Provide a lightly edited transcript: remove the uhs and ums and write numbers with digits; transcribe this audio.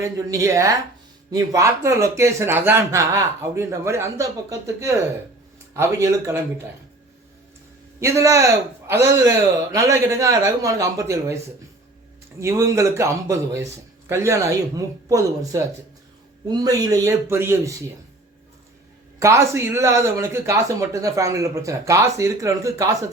சொன்னீங்க, நீ பார்த்த லொக்கேஷன் அதானா அப்படின்ற மாதிரி அந்த பக்கத்துக்கு அவங்களும் கிளம்பிட்டாங்க. இதில் அதாவது நல்லா கேட்டுங்க, ரகுமானுக்கு 57 வயசு, இவங்களுக்கு 50 வயசு. கல்யாணம் ஆகி 30 வருஷம் ஆச்சு. உண்மையிலேயே பெரிய விஷயம். காசு இல்லாதவனுக்கு காசு மட்டும்தான் ஃபேமிலியில் பிரச்சனை. காசு இருக்கிறவனுக்கு காசை.